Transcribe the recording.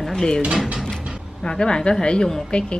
Nó đều nha. Và các bạn có thể dùng một cái cây.